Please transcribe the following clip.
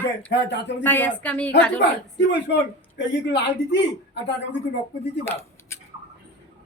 হ্যাঁ, দাঁতের মধ্যে তাই আজকে আমি কাজল হ্যাঁ, ফেলতেছি। কি বল শোন, এই একটু লাল দিতি আর তার মধ্যে একটু রক্ত দিতি বাস।